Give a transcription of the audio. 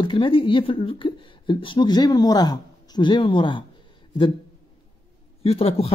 الكلمة هذه هي شنو جاي من موراها، شنو جاي من موراها. إذا يترك.